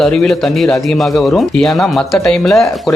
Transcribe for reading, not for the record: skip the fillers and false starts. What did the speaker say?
அருவியில தண்ணீர் அதிகமாக வரும். ஏன்னா மற்ற டைம்ல